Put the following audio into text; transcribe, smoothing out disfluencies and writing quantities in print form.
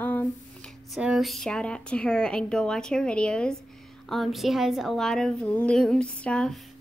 So shout out to her and go watch her videos. She has a lot of Loom stuff.